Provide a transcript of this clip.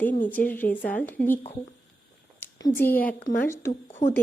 নিজের রেজাল্ট লিখো। যে এক মাস দুঃখ।